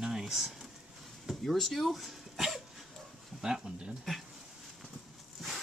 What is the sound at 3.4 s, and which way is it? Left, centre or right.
Speech, centre.